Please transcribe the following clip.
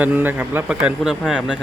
นะครับ รับประกันคุณภาพนะครับ